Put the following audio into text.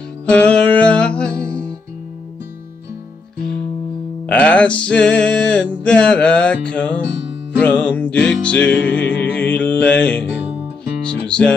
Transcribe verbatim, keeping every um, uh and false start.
Her eye. I said that I come from Dixieland, Susanna.